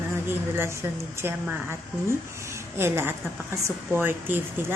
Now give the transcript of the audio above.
Ang naging relasyon ni Gemma at ni Ella at napaka-supportive nila.